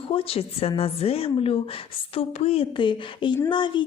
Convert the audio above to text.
Хочеться на землю ступити й навіть.